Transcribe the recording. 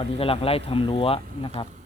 อนนี้กำลังไล่ทำรั้วนะครับ